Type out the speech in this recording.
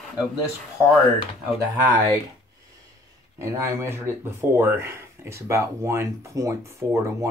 Of this part of the hide, and I measured it before, it's about 1.4 to